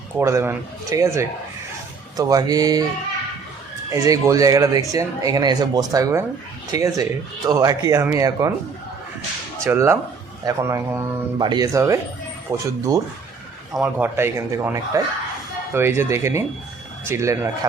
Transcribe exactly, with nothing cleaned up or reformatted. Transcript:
করে দেবেন, ঠিক আছে? তো বাকি এই যে গোল জায়গাটা দেখছেন, এখানে এসে বসে থাকবেন, ঠিক আছে? তো বাকি আমি এখন চললাম, এখন এখন বাড়ি যেতে হবে, প্রচুর দূর আমার ঘরটা এখান থেকে অনেকটাই। তো এই যে দেখে নিন চিলড্রেনরা খেলা।